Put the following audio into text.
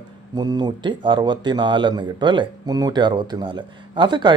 364 എന്ന് കിട്ടും അല്ലേ? 364. അത്.